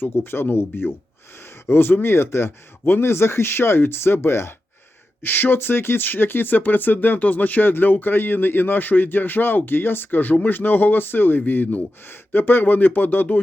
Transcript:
Суку, все одно уб'ю. Розумієте, вони захищають себе. Що це, який це прецедент означає для України і нашої державки, я скажу, ми ж не оголосили війну. Тепер вони подадуть.